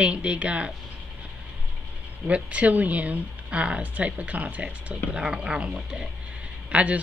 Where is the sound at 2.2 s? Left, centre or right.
Right.